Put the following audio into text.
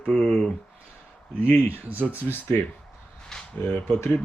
Їй зацвісти, потрібно.